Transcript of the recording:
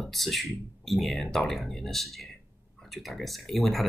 持续1年到2年的时间啊，就大概是这样，因为它的。